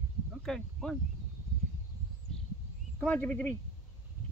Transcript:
Okay, come on. Come on, Jimmy, Jimmy.